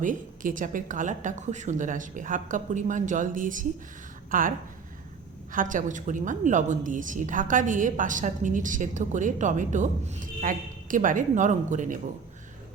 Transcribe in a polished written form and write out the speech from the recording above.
কেচাপের কালারটা খুব সুন্দর আসবে। হাফ কাপ পরিমাণ জল দিয়েছি আর হাফ চামচ পরিমাণ লবণ দিয়েছি। ঢাকা দিয়ে 5-7 মিনিট সেদ্ধ করে টমেটো একেবারে নরম করে নেব।